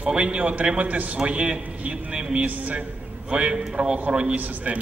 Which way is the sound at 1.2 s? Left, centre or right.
Right.